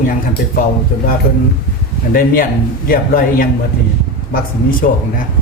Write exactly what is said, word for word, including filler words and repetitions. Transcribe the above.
หยังคันไปเฝ้าจนว่าเพิ่น ได้เมียนเรียบร้อยอิหยังหมดนี่มักสิมีโชคนะ